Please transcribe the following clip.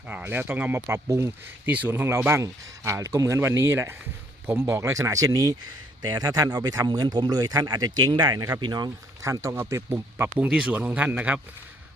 แล้วต้องเอามาปรับปรุงที่สวนของเราบ้าง ก็เหมือนวันนี้แหละ ผมบอกลักษณะเช่นนี้ แต่ถ้าท่านเอาไปทำเหมือนผมเลย ท่านอาจจะเจ๊งได้นะครับ พี่น้องท่านต้องเอาไปปรับปรุงที่สวนของท่านนะครับ